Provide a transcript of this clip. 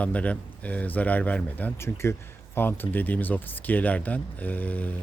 İnsanlara zarar vermeden. Çünkü fountain dediğimiz o fıskiyelerden.